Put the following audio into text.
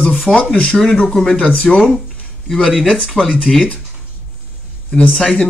Sofort eine schöne Dokumentation über die Netzqualität, denn das zeichnet